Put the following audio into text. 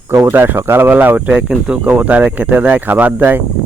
কবুতর সকালবেলা উঠে কিন্তু কবুতরে খেতে দেয়, খাবার দেয়।